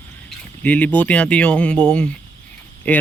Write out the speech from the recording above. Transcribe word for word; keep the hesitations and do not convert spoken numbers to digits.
Lilibutin natin yung buong.